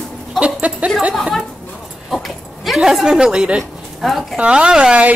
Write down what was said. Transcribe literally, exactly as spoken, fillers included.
Oh, you don't want one? Okay. There Jasmine will eat it. Okay. All right.